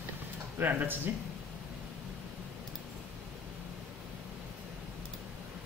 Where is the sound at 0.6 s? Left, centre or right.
Right.